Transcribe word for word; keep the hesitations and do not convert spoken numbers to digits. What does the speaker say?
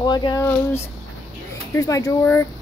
Legos. Here's my drawer.